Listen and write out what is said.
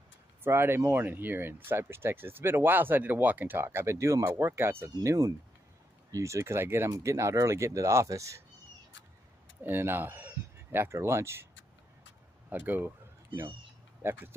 Friday morning here in Cypress, Texas. It's been a while since I did a walk and talk. I've been doing my workouts at noon usually because I'm getting out early, getting to the office. And after lunch, I'll go, after